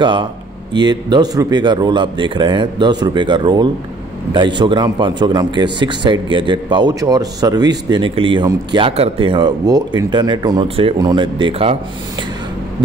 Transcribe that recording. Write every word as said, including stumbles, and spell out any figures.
का ये दस रुपये का रोल आप देख रहे हैं, दस रुपये का रोल ढाई सौ ग्राम पाँच सौ ग्राम के six side gadget pouch. और सर्विस देने के लिए हम क्या करते हैं वो इंटरनेट उन्होंने उन्होंने देखा।